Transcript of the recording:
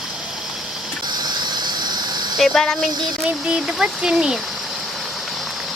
এবার আমি দিয়ে দেবো চিনি।